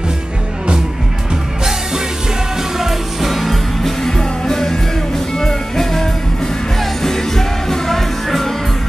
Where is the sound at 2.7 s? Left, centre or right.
Centre.